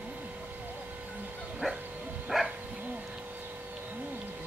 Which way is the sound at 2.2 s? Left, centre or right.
Centre.